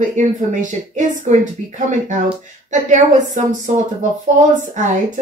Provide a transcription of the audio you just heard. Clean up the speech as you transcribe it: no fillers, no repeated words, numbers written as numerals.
Information is going to be coming out that there was some sort of a false.